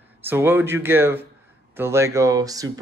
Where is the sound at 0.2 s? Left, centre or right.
Centre.